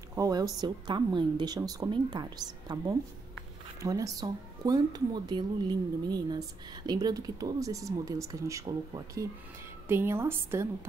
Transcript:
Qual é o seu tamanho? Deixa nos comentários, tá bom? Olha só quanto modelo lindo, meninas. Lembrando que todos esses modelos que a gente colocou aqui tem elastano, tá?